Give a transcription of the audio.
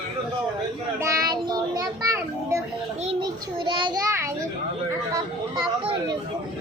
దానిమ్మ పండు నిన్ను చూడగాని అప్ప పులుపు.